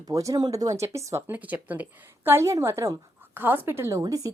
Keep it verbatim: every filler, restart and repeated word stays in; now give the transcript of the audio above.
భోజనం ఉండదు అని చెప్పి స్వప్నకి చెప్తుంది. కళ్యాణ్ మాత్రం హాస్పిటల్లో ఉండి.